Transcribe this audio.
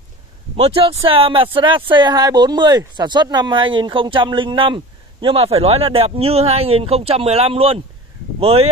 Một chiếc xe Mercedes C240 sản xuất năm 2005 nhưng mà phải nói là đẹp như 2015 luôn. Với